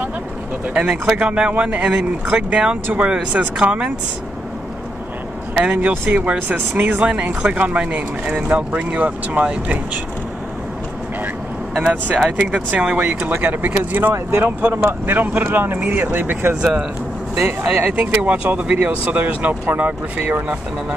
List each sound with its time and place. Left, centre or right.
0.7 s speech: centre
1.9 s speech: centre
6.0 s speech: right
11.8 s speech: right
17.8 s speech: right